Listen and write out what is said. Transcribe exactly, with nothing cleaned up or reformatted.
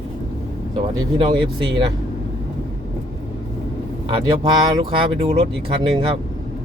สวัสดีพี่น้อง FC นะ อ่าเดี๋ยวพาลูกค้าไปดูรถอีกคันหนึ่งครับ